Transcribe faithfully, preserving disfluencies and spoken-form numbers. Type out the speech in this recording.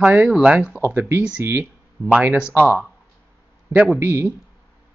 Length of the B C minus R. That would be